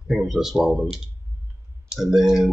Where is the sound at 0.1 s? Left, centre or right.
Centre.